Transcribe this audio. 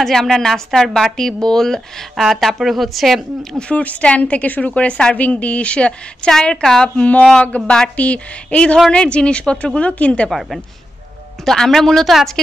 যে আমরা নাস্তার বাটি, বোল, তারপরে হচ্ছে ফ্রুট স্ট্যান্ড থেকে শুরু করে সার্ভিং ডিশ, চায়ের কাপ, মগ, বাটি, এই ধরনের জিনিসপত্রগুলো কিনতে পারবেন। তো আমরা মূলত আজকে